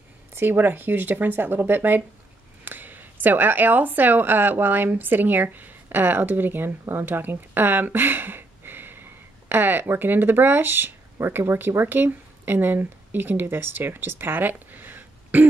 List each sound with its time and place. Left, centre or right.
0.3 s a woman's voice: right